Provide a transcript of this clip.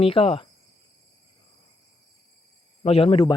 นี้ก็ เราย้อนมาดูใบ